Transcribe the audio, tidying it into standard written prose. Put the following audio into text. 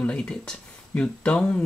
it. You don't